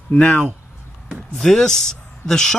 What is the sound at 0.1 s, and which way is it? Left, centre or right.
Speech, centre.